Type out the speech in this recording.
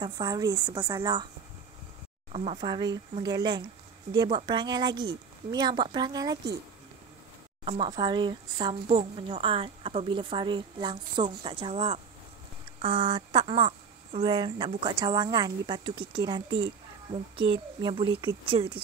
Faril serba salah. Emak Faril menggeleng. Dia buat perangai lagi. Mia buat perangai lagi. Emak Faril sambung menyoal apabila Faril langsung tak jawab. Tak, Mak. Rel nak buka cawangan di Batu Kikir nanti. Mungkin Mia boleh kerja di